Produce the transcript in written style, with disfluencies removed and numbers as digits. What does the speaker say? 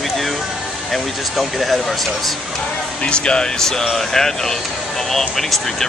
We do, and we just don't get ahead of ourselves. These guys had a long winning streak.